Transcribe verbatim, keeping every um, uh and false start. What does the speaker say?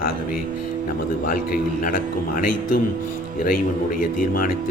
ஆகவே நமது வாழ்க்கையில் நடக்கும் அனைத்தும் இறைவனுடைய தீர்மானத்தின்.